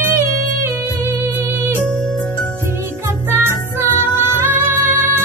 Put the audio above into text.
Jika tak salah.